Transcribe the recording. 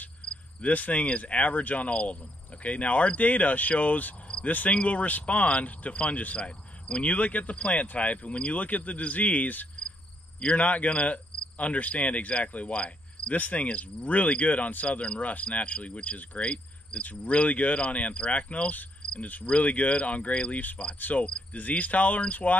This thing is average on all of them. Okay, now our data shows this thing will respond to fungicide. When you look at the plant type and when you look at the disease, you're not gonna understand exactly why. This thing is really good on southern rust naturally, which is great. It's really good on anthracnose, and it's really good on gray leaf spots. So disease tolerance wise,